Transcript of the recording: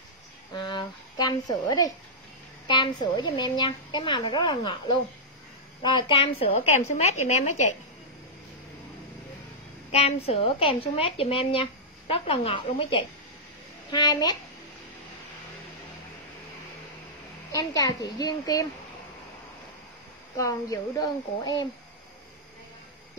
Cam sữa đi. Cam sữa giùm em nha. Cái màu này rất là ngọt luôn. Rồi cam sữa kèm số mét giùm em mấy chị. Cam sữa kèm số mét giùm em nha. Rất là ngọt luôn mấy chị. 2 mét. Em chào chị Duyên Kim. Còn giữ đơn của em.